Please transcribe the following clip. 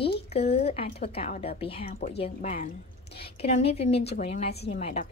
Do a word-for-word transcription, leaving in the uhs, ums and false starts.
គឺអាចធ្វើការ order ពីហាងពួកយើងបាន។ក្នុងនេះវាមានជាមួយនឹង niacinamide។